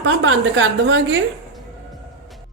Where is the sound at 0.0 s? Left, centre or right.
Right.